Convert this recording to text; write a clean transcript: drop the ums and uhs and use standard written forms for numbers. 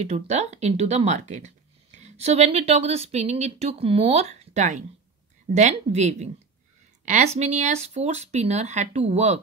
Into the market. So when we talk the spinning, it took more time than weaving. As many as 4 spinner had to work.